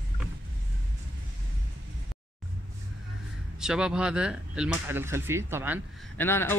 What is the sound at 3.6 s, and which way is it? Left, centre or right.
Speech, centre.